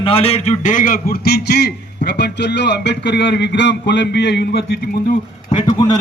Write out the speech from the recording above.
Knowledge డేగా గుర్తించి ప్రపంచంలో అంబేద్కర్ గారి విగ్రహం కొలంబియా యూనివర్సిటీ ముందు పెట్టుకున్నారు.